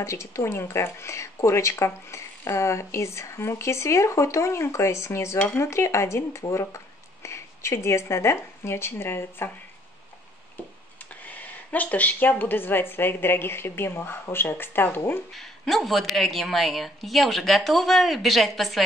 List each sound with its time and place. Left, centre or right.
0.0 s speech: left
7.2 s speech: left
11.2 s speech: left
15.3 s a woman's voice: centre